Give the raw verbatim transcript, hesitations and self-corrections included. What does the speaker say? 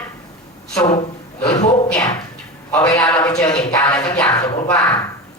สุขหรือทุกข์เนี่ย พอเวลาเราไปเจอเหตุการณ์อะไรสักอย่างสมมติว่า